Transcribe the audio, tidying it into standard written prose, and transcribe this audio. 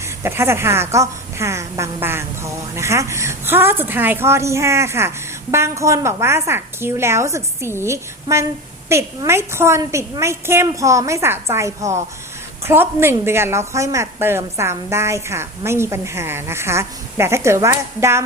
แต่ถ้าจะทาก็ทาบางๆพอนะคะ ข้อสุดท้ายข้อที่ 5 ค่ะ บางคนบอกว่าสักคิ้วแล้วรู้สึกสีมันติดไม่ทนติดไม่เข้มพอไม่สะใจพอ ครบ 1 เดือนเราค่อยมาเติมซ้ำได้ค่ะ ไม่มีปัญหานะคะ แต่ถ้าเกิดว่าดำ